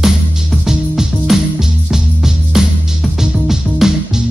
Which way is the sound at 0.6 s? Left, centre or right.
Centre.